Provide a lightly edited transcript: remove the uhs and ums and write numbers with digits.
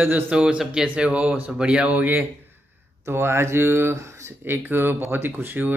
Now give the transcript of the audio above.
दोस्तों, सब कैसे हो? सब बढ़िया हो गए। तो आज एक बहुत ही खुशी।